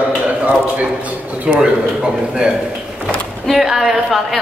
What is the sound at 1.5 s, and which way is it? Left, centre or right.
A man's voice, centre.